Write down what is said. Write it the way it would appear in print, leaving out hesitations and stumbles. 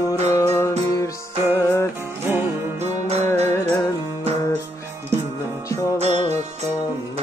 Bir ser oldum erenler, bilmem çalasan.